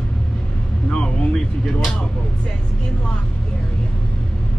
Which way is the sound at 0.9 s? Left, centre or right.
Centre.